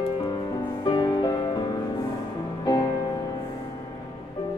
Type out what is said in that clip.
(no speech)